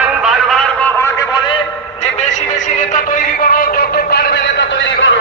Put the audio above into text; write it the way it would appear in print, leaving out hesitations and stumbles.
বারবার আমাকে বলে যে বেশি বেশি নেতা তৈরি করো, যত পারবে নেতা তৈরি করো।